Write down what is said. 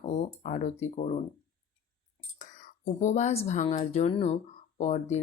ও আরতি করুন। উপবাস ভাঙার জন্য পরদিন।